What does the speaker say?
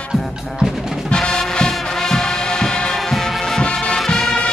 (no speech)